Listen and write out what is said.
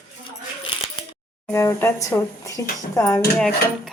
11:36। তো আমি এখন।